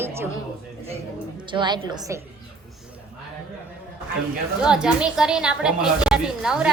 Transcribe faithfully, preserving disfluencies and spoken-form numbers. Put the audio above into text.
ગયું. જો આટલું છે. જો જમી કરીને આપણે થઈ ગયા છીએ નવરા.